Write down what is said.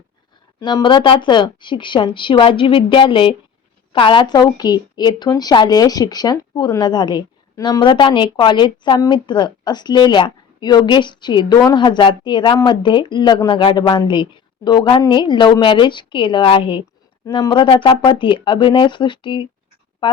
नम्रताचं शिक्षण शिवाजी विद्यालय, काळाचौकी येथून शालेय शिक्षण पूर्ण झाले. नम्रताने कॉलेजचा मित्र असलेल्या योगेशशी 2013मध्ये लग्नगाठ बांधली. दोघांनी लव्ह मॅरेज केलं आहे. नम्रताचा पती अभिनयसृष्टी.